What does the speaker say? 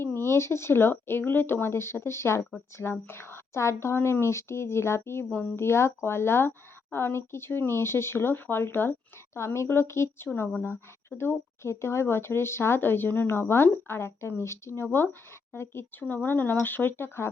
নিয়ে এসেছিলো এগুলোই তোমাদের সাথে শেয়ার করছিলাম। চার ধরনের মিষ্টি, জিলাপি, বুন্দিয়া, কলা, অনেক কিছুই নিয়ে এসেছিলো, ফল টল। তো আমি এগুলো কিচ্ছু নেবো না, শুধু খেতে হয় বছরের স্বাদ, ওই জন্য নবান আর একটা মিষ্টি নেবো, তাহলে কিচ্ছু নেবো না, নাহলে আমার শরীরটা খারাপ।